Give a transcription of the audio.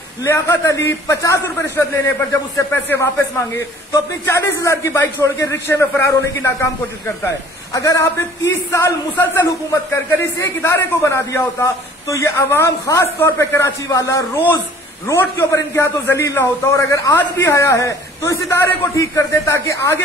लियाकत अली 50 रुपए रिश्वत लेने पर जब उससे पैसे वापस मांगे तो अपनी 40,000 की बाइक छोड़ के रिक्शे में फरार होने की नाकाम कोशिश करता है। अगर आपने 30 साल मुसलसल हुकूमत कर कर इस एक इदारे को बना दिया होता तो ये अवाम, खास तौर पर कराची वाला, रोज रोड के ऊपर इनके हाथों जलील ना होता। और अगर आज भी हया है तो इस इदारे को ठीक कर दे ताकि आगे।